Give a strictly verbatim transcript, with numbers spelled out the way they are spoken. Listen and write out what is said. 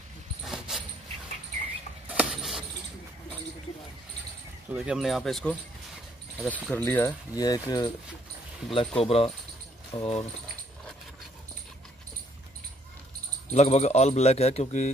तो देखिए हमने यहाँ पे इसको रेस्क्यू कर लिया है। ये एक ब्लैक कोबरा और लगभग ऑल ब्लैक है क्योंकि।